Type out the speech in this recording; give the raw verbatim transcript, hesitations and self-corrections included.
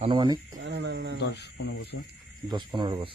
আনুমানিক? দশ পনেরো বছর। দশ পনেরো বছর।